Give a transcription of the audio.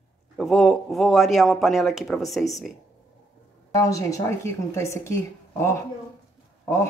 Eu vou arear uma panela aqui pra vocês verem. Então, gente, olha aqui como tá esse aqui, ó. Ó.